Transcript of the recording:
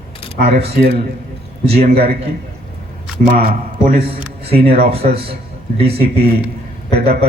RFCL GM గారికి, మా police senior officers DCP Peddapalli.